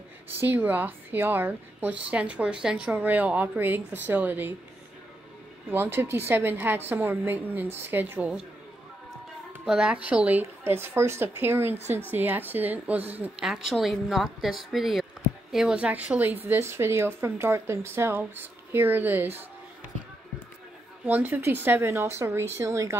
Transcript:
CROF yard, which stands for Central Rail Operating Facility. 157 had some more maintenance scheduled. But actually, its first appearance since the accident was actually not this video. It was actually this video from DART themselves. Here it is. 157 also recently got